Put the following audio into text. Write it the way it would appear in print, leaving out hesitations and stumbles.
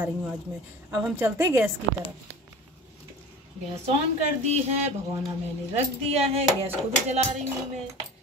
रही हूँ आज मैं। अब हम चलते हैं गैस की तरफ। गैस ऑन कर दी है, भगोना मैंने रख दिया है, गैस को भी जला रही हूँ मैं।